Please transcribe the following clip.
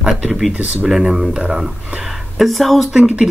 Attributes ብለን የምንጠራው ነው። እዛ ውስጥ እንግዲህ።